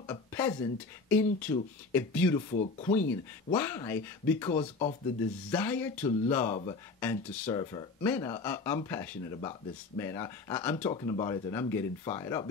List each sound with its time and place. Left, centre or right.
0.0 s a sound: centre
1.0 s speech: centre
2.5 s speech: centre
3.5 s speech: centre
5.5 s speech: centre